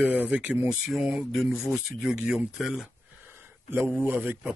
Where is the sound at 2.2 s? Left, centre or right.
Centre.